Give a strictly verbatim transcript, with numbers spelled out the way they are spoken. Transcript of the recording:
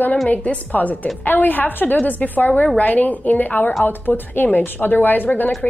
Gonna make this positive. And we have to do this before we're writing in our output image. Otherwise, we're gonna create